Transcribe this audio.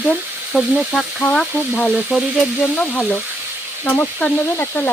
সজনে শাক খাওয়া খুব ভালো, শরীরের জন্য ভালো। নমস্কার নেবেন একটা।